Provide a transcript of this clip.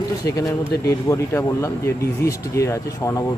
তো সেখানের মধ্যে ডেড বডিটা বললাম যে ডিজিজড যে আছে স্বর্ণাভ।